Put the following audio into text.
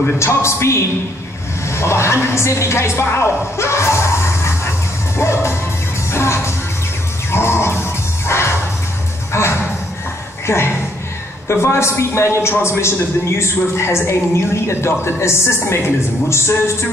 With a top speed of 170 km per hour. Whoa. Okay. The 5-speed manual transmission of the new Swift has a newly adopted assist mechanism which serves to